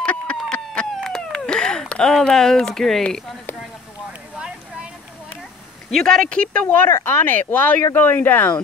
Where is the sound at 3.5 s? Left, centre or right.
Left.